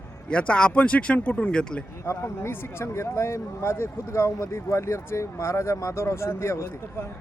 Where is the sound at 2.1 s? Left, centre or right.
Left.